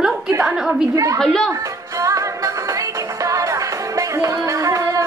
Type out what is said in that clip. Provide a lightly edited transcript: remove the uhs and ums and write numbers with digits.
Wala ko kita anak nga video. Hala.